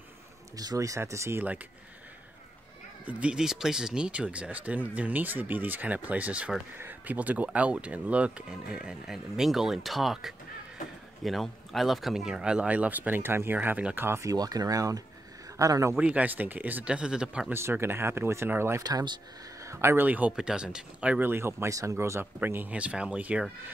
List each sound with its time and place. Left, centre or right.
0.6 s speech: right
3.1 s speech: centre
14.0 s speech: right
14.3 s speech: right
16.0 s speech: centre
17.5 s speech: right
18.8 s speech: right
19.6 s speech: right
20.1 s speech: centre
21.3 s speech: right
22.2 s speech: right